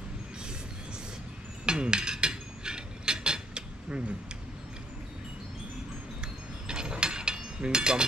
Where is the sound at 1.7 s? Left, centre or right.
Right.